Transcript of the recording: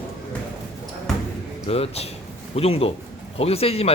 그렇지. 그 정도. 거기서 세지 말.